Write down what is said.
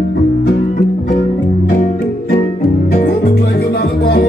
Roep het lekker naar de bal.